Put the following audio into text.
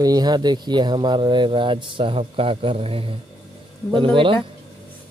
यहाँ देखिए हमारे राज साहब का कर रहे हैं। बोलो बेटा।